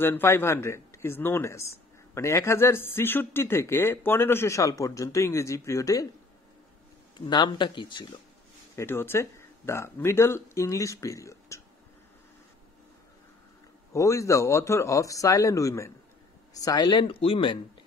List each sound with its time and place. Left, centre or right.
0.0 s speech: centre
7.2 s speech: centre
13.9 s speech: centre